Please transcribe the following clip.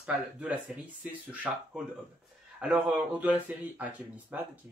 De la série, c'est ce chat Old Hob. Alors, on doit la série à Kevin Eastman.